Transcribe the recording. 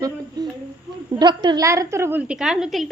डॉक्टरला अरे तुला बोलते का? आणू.